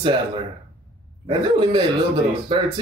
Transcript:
Sadler. And they only made a little bit over 13.